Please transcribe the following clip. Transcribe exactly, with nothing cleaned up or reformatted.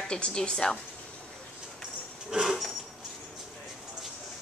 To do so.